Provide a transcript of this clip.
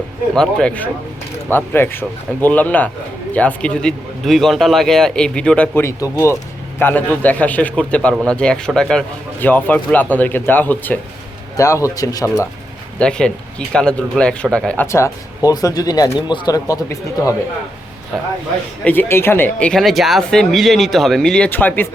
মাত্র 100, মাত্র 100। আমি বললাম না যে আজকে যদি 2 ঘন্টা লাগে এই ভিডিওটা করি, তবুও কানের দুল দেখা শেষ করতে পারবো না, যে 100 টাকার যে অফারগুলো আপনাদেরকে দেওয়া হচ্ছে ইনশাল্লাহ। দেখেন কি কানের দুলগুলো 100 টাকায়। আচ্ছা, হোলসেল যদি নেন নিম্ন স্তরে কত পিস নিতে হবে? হ্যাঁ, এই যে এখানে যা আছে মিলিয়ে নিতে হবে, মিলিয়ে 6 পিস।